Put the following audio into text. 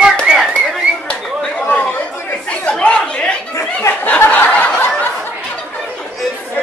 Fuck that! Let me drink it. Make him drink it. It's strong, man.